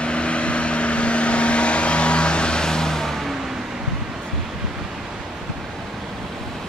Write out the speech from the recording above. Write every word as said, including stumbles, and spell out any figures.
(no speech)